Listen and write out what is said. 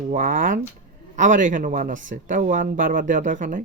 1, আবার এখানে 1 আছে, তা 1 বারবার দেওয়া দরকার নাই।